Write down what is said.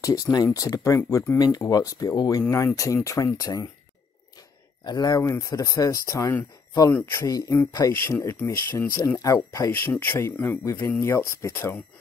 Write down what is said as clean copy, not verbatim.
Its name to the Brentwood Mental Hospital in 1920, allowing for the first time voluntary inpatient admissions and outpatient treatment within the hospital.